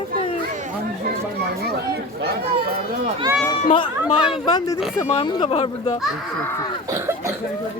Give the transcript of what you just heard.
Maymun, ben dedim size maymun da var burada.